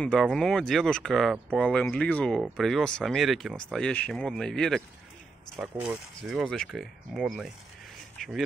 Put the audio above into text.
Давно дедушка по ленд-лизу привез с Америки настоящий модный велик с такой вот звездочкой модной. В общем,